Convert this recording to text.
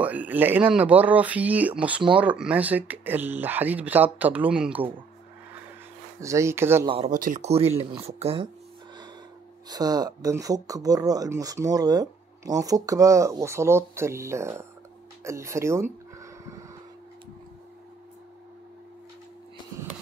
لقينا ان بره في مسمار ماسك الحديد بتاع التابلو من جوه، زي كده العربات الكوري اللي بنفكها. فبنفك بره المسمار ده، وهنفك بقى وصلات الفريون.